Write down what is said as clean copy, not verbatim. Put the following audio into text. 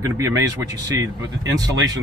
You're going to be amazed what you see, but the installation.